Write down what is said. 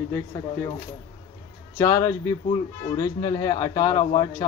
देख सकते हो। चार्ज भी फुल ओरिजिनल है, 18 वाट।